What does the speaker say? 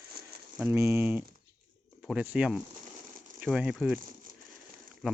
มันมี โพแทสเซียม ช่วยให้พืช